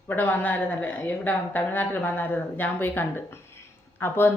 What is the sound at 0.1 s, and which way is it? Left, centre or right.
A woman's voice, left.